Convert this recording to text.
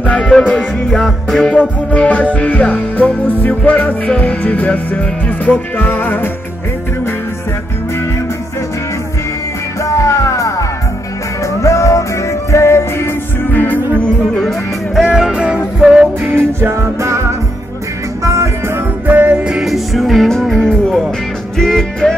Na ideologia que o corpo não agia, como se o coração tivesse antes esgotar. Entre o inseto e o inseticida, não me queixo, eu não soube te amar, mas não deixo de